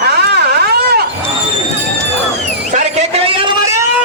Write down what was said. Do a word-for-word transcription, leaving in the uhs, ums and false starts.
ఆ, ఆ. సరే, కేకలేయాలి మరి.